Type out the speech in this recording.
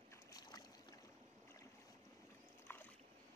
(no speech)